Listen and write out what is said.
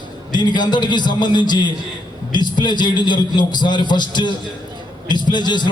దీనికి అంతటికీ సంబంధించి డిస్ప్లే చేయడం జరుగుతుంది. ఒకసారి ఫస్ట్ డిస్ప్లే చేసిన.